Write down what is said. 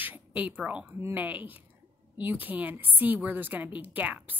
April, May. You can see where there's going to be gaps.